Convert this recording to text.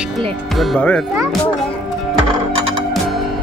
Le. Red ba, red.